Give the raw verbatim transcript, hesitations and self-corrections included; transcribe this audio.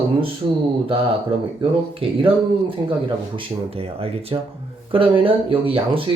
음수다 그러면 요렇게 이런 생각이라고 보시면 돼요. 알겠죠? 그러면은 여기 양수.